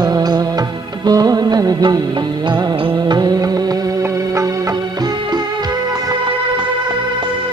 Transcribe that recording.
वो नहीं आए।